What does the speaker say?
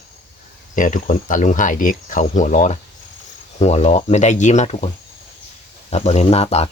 เนี่ยทุกคนตาลุงหายดีเขาหัวล้อนะ หัวล้อไม่ได้ยิ้มนะทุกคน แล้วตอนนี้หน้าตา